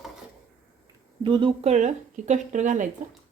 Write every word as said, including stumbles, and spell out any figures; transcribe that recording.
दूध उकळलं की कस्टर्ड घालायचं.